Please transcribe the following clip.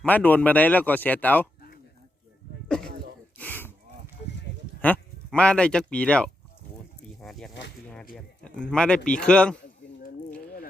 มาโดนมาได้แล้วก็เสียเตา ฮะมาได้จักปีแล้ว โอ้ปี5 เดือนครับปี5 เดือน มาได้ปีเครื่อง